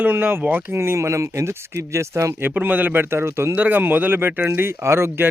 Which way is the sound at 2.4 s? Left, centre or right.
Right.